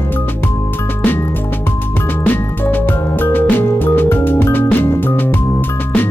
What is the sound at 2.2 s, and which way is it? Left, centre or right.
Music, left.